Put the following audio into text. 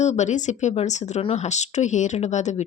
ಬರೀ ಸಿಪ್ಪೆ ಬಳಸಿದ್ರೂ ಅಷ್ಟು ಹೇರಳವಾದ.